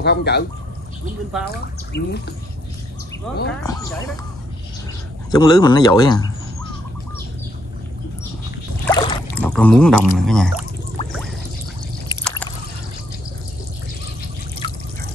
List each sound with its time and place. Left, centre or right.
0.0 s speech: left
1.5 s speech: left
3.3 s speech: centre
5.3 s speech: centre
8.8 s rowboat: centre
11.0 s pour: centre
12.1 s drip: centre
14.6 s drip: centre